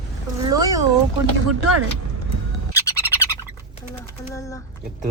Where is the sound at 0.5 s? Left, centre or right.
Centre.